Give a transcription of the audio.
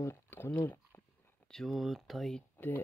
この状態で。